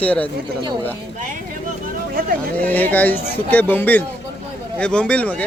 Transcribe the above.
शेर आहेत मित्रांनो बघा. आणि हे काय सुके बोंबील, हे बोंबील मग.